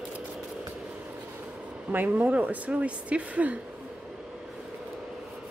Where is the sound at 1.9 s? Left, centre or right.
Right.